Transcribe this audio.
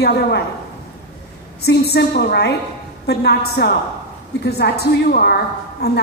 Other way. Seems simple, right? But not so, because that's who you are, and